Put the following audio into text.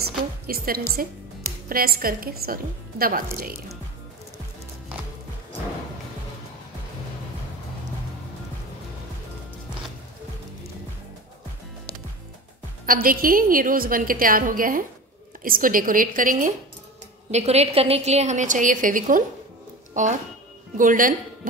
इसको इस तरह से प्रेस करके, सॉरी, दबाते जाइए। अब देखिए ये रोज़ बन के तैयार हो गया है। इसको डेकोरेट करेंगे। डेकोरेट करने के लिए हमें चाहिए फेविकोल और गोल्डन।